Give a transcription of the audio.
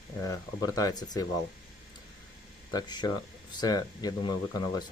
Обертається цей вал. Так що все, я думаю, виконалось.